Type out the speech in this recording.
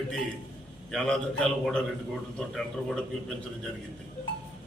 పెట్టి యానాదికాలు కూడా 2 కోట్లతో టెండర్ కూడా పిలిపించడం జరిగింది.